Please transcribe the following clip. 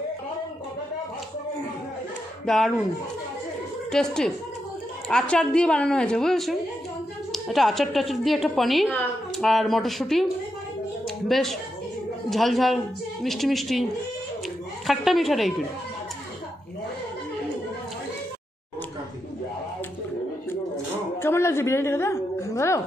দারুণ টেস্টি, আচার দিয়ে বানানো হয়েছে, বুঝেছো? এটা আচার টাচার দিয়ে একটা পনির আর মটরশুঁটি, বেশ ঝাল ঝাল মিষ্টি মিষ্টি খাট্টা মিঠা টাইপের। কেমন লাগছে বিরিয়ানিটা খেতে? ভালো।